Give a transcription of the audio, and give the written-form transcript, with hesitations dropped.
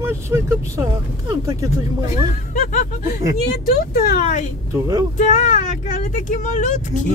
Masz swojego psa. Tam takie coś małe. Nie tutaj! Tu był? Tak, ale takie malutki.